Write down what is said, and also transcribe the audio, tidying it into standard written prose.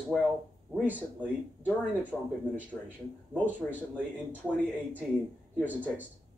Well, recently, during the Trump administration, most recently in 2018. Here's a taste.